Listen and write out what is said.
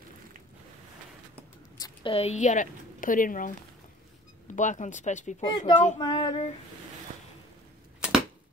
You got it put in wrong. The black one's supposed to be pointing towards you. It don't matter.